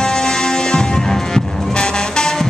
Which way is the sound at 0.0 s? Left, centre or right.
Centre.